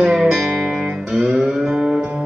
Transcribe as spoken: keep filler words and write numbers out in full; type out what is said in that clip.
(no speech)